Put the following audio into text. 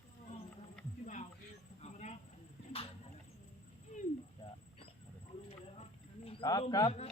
ครับครับ